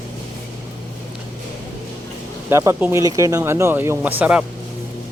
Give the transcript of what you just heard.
Dapat pumili kayo ng ano, yung masarap.